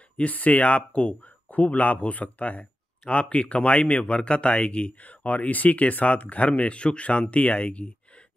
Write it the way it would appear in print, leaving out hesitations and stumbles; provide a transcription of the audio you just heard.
इससे आपको खूब लाभ हो सकता है। आपकी कमाई में बरकत आएगी और इसी के साथ घर में सुख शांति आएगी।